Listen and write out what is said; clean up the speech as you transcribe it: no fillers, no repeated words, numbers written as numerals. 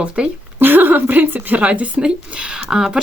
Жовтий, в принципі, радісний.